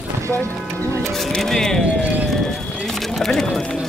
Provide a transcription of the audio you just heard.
תגיד לי. תביא לי.